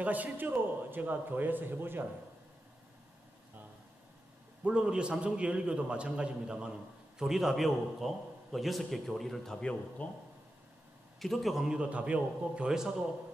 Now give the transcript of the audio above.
제가 실제로 제가 교회에서 해보지 않아요. 물론 우리 삼성제일교도 마찬가지입니다만 교리 다 배웠고 그 6개 교리를 다 배웠고 기독교 강요도 다 배웠고 교회사도.